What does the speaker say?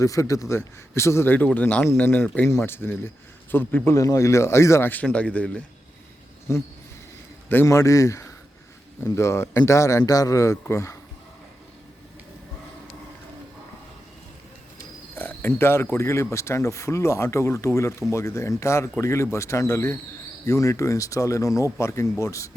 Reflect ಇರ್ತದೆ. ಎಷ್ಟೋ ಸಲ ರೈಟ್ ಹೋಗ್ಬಿಟ್ರೆ. ನಾನು ನೆನ್ನೆ ಪೇಂಟ್ ಮಾಡಿಸಿದ್ದೀನಿ ಇಲ್ಲಿ. ಸೊ ಪೀಪಲ್ ಏನೋ ಇಲ್ಲಿ ಐದಾರು ಆಕ್ಸಿಡೆಂಟ್ ಆಗಿದೆ ಇಲ್ಲಿ. ದಯಮಾಡಿ ಒಂದು entire Kodigehalli bus stand full ಆಟೋಗಳು, two wheeler ತುಂಬೋಗಿದೆ. Entire Kodigehalli bus ಸ್ಟ್ಯಾಂಡಲ್ಲಿ you need to install ಏನೋ no parking boards.